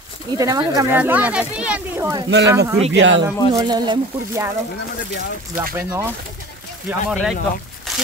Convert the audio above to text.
Y tenemos que caminar línea recta. No le hemos curviado. No le hemos curviado. La pues no. Vamos recto.